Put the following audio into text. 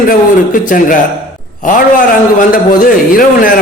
என்ற ஊருக்கு சென்றார். ஆழ்வார் அங்கு வந்தபோது இரவு நேரம்.